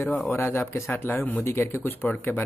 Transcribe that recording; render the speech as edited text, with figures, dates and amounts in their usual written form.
और आज आपके साथ लाया हूँ मोदी केयर के कुछ प्रोडक्ट के बारे।